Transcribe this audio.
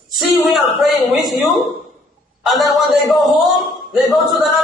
See, we are praying with you. And then when they go home, they go to the